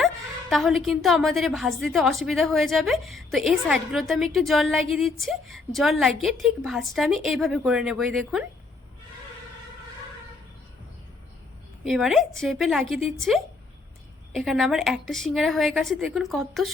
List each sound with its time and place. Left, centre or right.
0.5 s a woman's voice: centre
11.9 s a woman's voice: centre